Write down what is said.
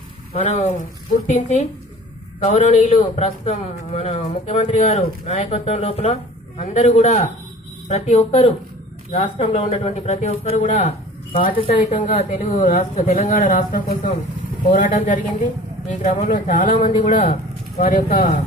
మనం గుర్తించి గౌరవనీయులు ప్రస్తుతం మన ముఖ్యమంత్రి గారు నాయకత్వం లోపల అందరూ కూడా ప్రతి ఒక్కరూ రాష్ట్రంలో ఉన్నటువంటి ప్రతి ఒక్కరు కూడా బాధ్యతాయుతంగా తెలంగాణ రాష్ట్రం కోసం పోరాటం జరిగింది. ఈ క్రమంలో చాలా మంది కూడా వారి యొక్క